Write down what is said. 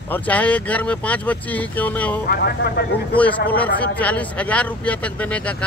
और चाहे एक घर में 5 बच्ची ही क्यों न हो, उनको स्कॉलरशिप 40,000 रुपया तक देने का।